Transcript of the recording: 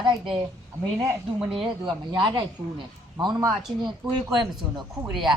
တိုက်တယ်အမေနဲ့အတူမနေတဲ့သူကမယားတိုက်ဘူးနဲ့မောင်နှမအချင်းချင်းသွေးခွဲမစွန်တော့ခုကလေးက။